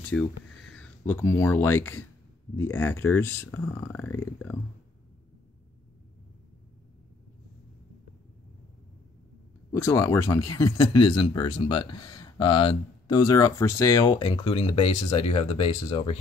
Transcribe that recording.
To look more like the actors. There you go. Looks a lot worse on camera than it is in person, but those are up for sale, including the bases. I do have the bases over